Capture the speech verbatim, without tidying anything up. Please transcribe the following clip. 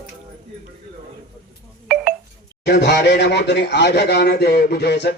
ధారేణ మూర్తిని ఆజగానదే భుజే.